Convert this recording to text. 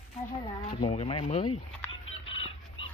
Hay là Mua cái máy mới.